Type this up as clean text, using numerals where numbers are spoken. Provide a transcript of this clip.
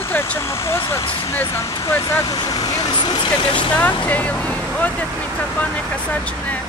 Sutra ćemo pozvat, ne znam tko je zadužen, ili sudske vještake ili odvjetnika, pa neka sačine.